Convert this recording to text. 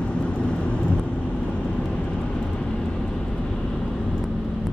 (no speech)